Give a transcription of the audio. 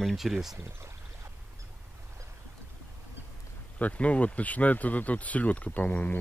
Интересное. Так, ну вот, начинает вот эта вот селедка, по-моему,